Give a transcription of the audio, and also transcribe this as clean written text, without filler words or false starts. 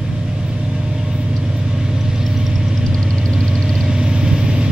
(no speech)